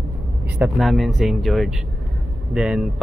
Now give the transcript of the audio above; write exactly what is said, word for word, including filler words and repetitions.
Stop namin Saint George. Then